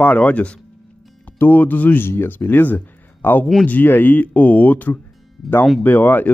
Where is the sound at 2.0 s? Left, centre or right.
Left.